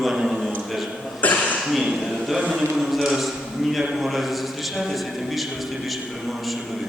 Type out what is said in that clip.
На нього каже: ні, давай ми не будемо зараз ні в якому разі зустрічатися і тим більше вести більше перемовин з Чорновілом.